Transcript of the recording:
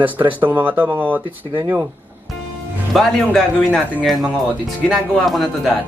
Na-stress tong mga to, mga otits, tignan nyo. Bali yung gagawin natin ngayon, mga otits, ginagawa ko na to dati.